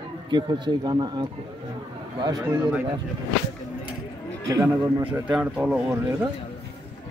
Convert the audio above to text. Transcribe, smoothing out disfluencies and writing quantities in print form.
के खोज्छ गाना आँखो बास खोजेर बास ठेगाना गर्नु त्यहाँबाट तल ओर्लेर।